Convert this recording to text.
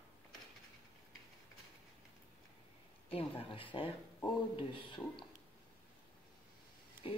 Et on va refaire au-dessous.